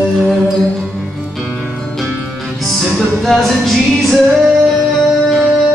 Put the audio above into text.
Sympathizing Jesus.